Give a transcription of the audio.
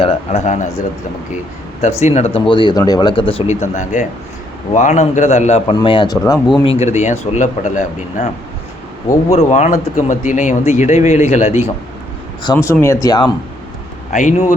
அழகான ஹஸ்ரத் நமக்கு தஃப்சீர் நடத்தும் போது இதனுடைய விளக்கத்தை சொல்லி தந்தாங்க. வானங்கிறது அல்லாஹ் பன்மையாக சொல்கிறான், பூமிங்கிறது ஏன் சொல்லப்படலை அப்படின்னா, ஒவ்வொரு வானத்துக்கு மத்தியிலையும் வந்து இடைவேளைகள் அதிகம். ஹம்சுமியத்தி ஆம், 500.